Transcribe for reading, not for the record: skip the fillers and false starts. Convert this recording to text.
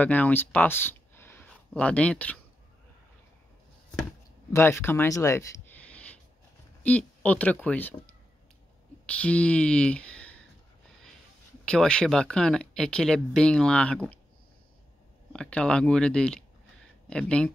Vai ganhar um espaço lá dentro, vai ficar mais leve. E outra coisa que eu achei bacana é que ele é bem largo. Aquela largura dele é bem